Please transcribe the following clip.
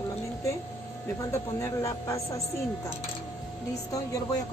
Solamente me falta poner la pasacinta. Listo, yo lo voy a